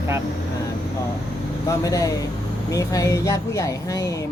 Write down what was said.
ครับ พอก็ไม่ได้มีใครญาติผู้ใหญ่ให้